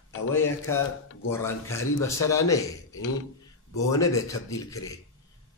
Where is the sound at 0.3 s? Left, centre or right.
Centre.